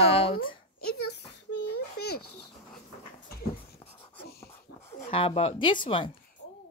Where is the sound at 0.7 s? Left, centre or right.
Left.